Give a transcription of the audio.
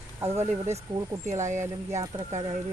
അതുപോലെ ഇവിടെ സ്കൂൾ കുട്ടികളായാലും യാത്രക്കാരായാലും.